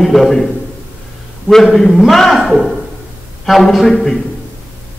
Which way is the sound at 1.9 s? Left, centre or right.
Centre.